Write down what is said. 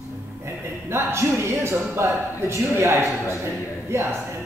And not Judaism, but the Judaizers. Right, yes, and